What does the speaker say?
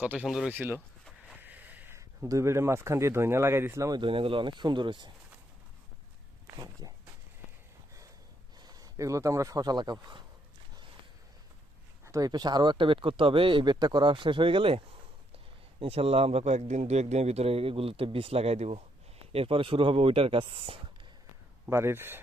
কত সুন্দর হয়েছিল। দুই বেডের মাঝখান দিয়ে ধইনা লাগাই দিয়েছিলাম, ওই ধইনাগুলো অনেক সুন্দর হয়েছে। এগুলোতে আমরা শশা লাগাবো। তো এই পাশে আরও একটা বেড করতে হবে। এই বেডটা করা শেষ হয়ে গেলে ইনশাল্লাহ আমরা কয়েকদিন, দু একদিনের ভিতরে এগুলোতে বীজ লাগাই দিব। এরপরে শুরু হবে ওইটার কাজ বাড়ির।